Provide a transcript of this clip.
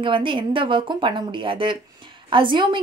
இங்கே வந்து எந்த ஒர்க்கும் பண்ண முடியாது. அசியூமிங்.